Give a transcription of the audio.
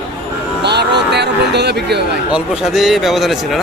12-13 পর্যন্ত হলে বিক্রি হবে ভাই। অল্প সাথে ব্যবধানে ছিল না।